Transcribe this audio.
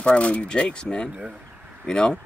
Probably one of you Jakes, man. Yeah. You know?